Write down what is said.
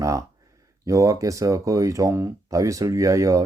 여호와께서 그의 종 다윗을 위하여